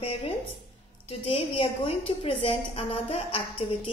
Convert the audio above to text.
Parents, today we are going to present another activity.